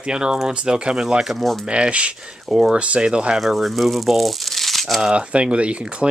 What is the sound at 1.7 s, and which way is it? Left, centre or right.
Speech, right.